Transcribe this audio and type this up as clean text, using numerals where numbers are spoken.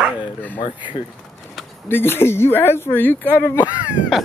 Red or marker. Nigga, you asked for it, you got a marker.